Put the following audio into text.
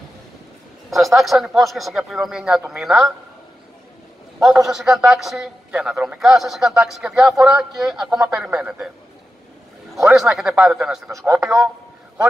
Σας τάξαν υπόσχεση για πληρωμή 9 του μήνα, όπως σας είχαν τάξει και αναδρομικά, σας είχαν τάξει και διάφορα και ακόμα περιμένετε. Χωρίς να έχετε πάρει το ένα στηθοσκόπιο, χωρίς